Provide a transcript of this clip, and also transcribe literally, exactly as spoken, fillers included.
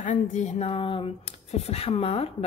عندي هنا فلفل حمار.